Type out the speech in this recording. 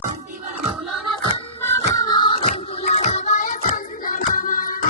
బంతివనములోన సందమామ, బంతులాడవాయ సందమామ.